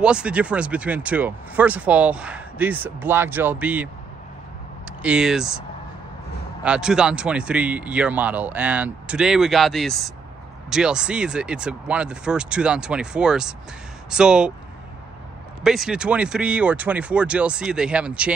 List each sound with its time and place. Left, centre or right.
0.0 s speech: centre
6.6 s speech: centre
15.6 s speech: centre